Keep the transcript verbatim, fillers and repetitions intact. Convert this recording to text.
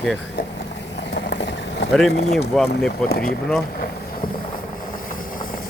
Ремнів вам не потрібно.